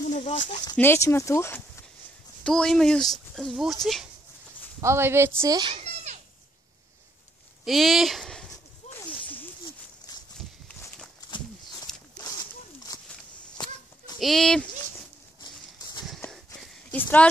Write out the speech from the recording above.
Nećemo tu. Tu imaju zvuci. Ovaj WC. I istražili.